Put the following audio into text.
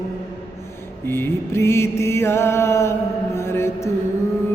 ಈ ಪ್ರೀತಿಯ ಮರೆತು.